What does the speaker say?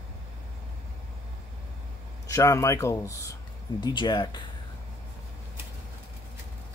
Shawn Michaels and D-Jack.